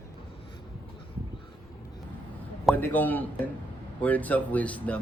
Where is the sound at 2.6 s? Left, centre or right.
Centre.